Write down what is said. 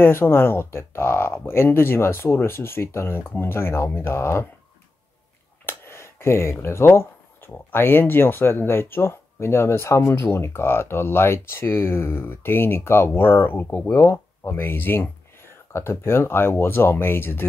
그래서 나는 어땠다. 뭐 and지만 so를 쓸 수 있다는 그 문장이 나옵니다. 오케이. 그래서 ing형 써야 된다 했죠? 왜냐하면 사물주어니까 the light they니까 were 올 거고요. Amazing. 같은 표현 I was amazed.